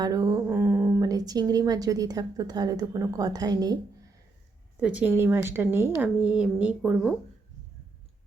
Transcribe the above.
আরও মানে চিংড়ি মাছ যদি থাকতো তাহলে তো কোনো কথাই নেই। তো চিংড়ি মাছটা নেই, আমি এমনিই করব।